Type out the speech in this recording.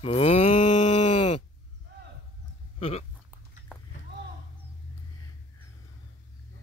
Moo.